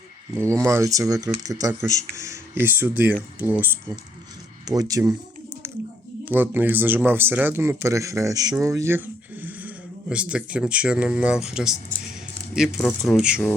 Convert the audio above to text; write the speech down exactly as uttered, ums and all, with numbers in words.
Бо ламаються викрутки також і сюди плоску. Потім плотно їх зажимав всередину, перехрещував їх ось таким чином навхрест і прокручував.